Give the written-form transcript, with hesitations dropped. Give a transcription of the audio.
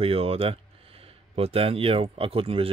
Pre-order. But then, you know, I couldn't resist.